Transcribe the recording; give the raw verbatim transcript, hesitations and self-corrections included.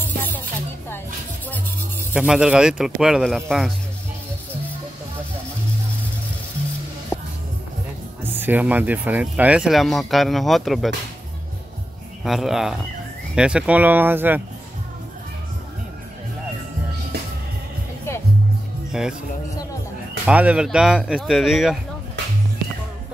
Es más delgadito el cuero. Es más delgadito el cuero de la panza. Sí, es más diferente. A ese le vamos a caer nosotros, Beto. A, a ese cómo lo vamos a hacer? ¿El qué? Eso. Ah, de verdad, este, diga.